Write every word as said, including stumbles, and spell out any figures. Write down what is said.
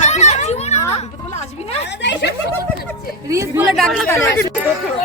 Reels বলে ডাকলে তাহলে।